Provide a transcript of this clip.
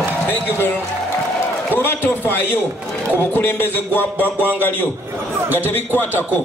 Thank you very much. Bw'oba tofaayo ku bukulembeze bwa ggwanga lyo nga tebikwatako.